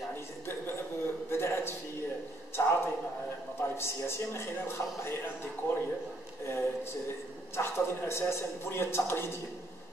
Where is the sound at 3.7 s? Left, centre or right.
Left.